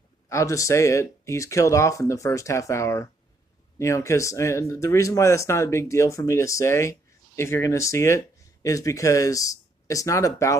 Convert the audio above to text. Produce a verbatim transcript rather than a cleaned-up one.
I'll just say it. He's killed off in the first half hour. You know, 'cause the reason why that's not a big deal for me to say, if you're gonna see it, is because it's not about